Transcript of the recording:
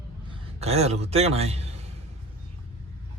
काय झालं, होतंय का नाही?